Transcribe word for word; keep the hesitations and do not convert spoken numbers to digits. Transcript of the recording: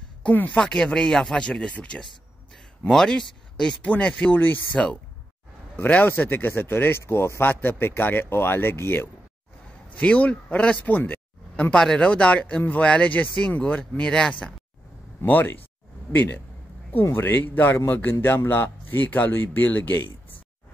Cum fac evreii afaceri de succes? Morris îi spune fiului său: vreau să te căsătorești cu o fată pe care o aleg eu. Fiul răspunde: îmi pare rău, dar îmi voi alege singur mireasa. Morris: bine, cum vrei, dar mă gândeam la fiica lui Bill Gates.